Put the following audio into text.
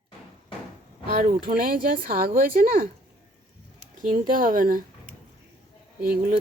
আর উঠোনে যা শাক হয়েছে না, কিনতে হবে না, এইগুলো।